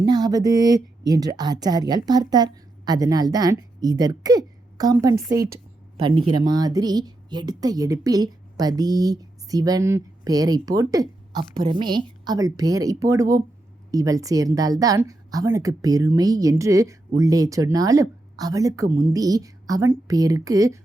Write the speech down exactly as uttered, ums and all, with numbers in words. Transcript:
ஆவது என்று ஆச்சாரியால் பார்த்தார். அதனால்தான் இதற்கு காம்பன்சேட் பண்ணுகிற மாதிரி எடுத்த எடுப்பில் பதி சிவன் பேரை போட்டு அப்புறமே அவள் பேரை போடுவோம். இவள் சேர்ந்தால்தான் அவனுக்கு பெருமை என்று உள்ளே சொன்னாலும் அவளுக்கு முந்தி அவன் பேருக்கு.